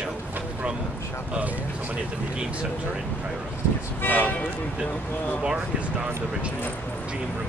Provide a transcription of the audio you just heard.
From somebody at the Nadim Center in Cairo. Mubarak is gone, the regime.